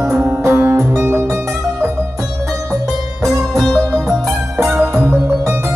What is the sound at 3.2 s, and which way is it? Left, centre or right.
Music, centre.